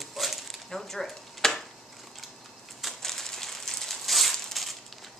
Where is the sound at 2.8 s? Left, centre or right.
Centre.